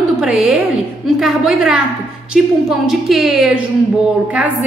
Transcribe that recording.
Para ele um carboidrato, tipo um pão de queijo, um bolo caseiro.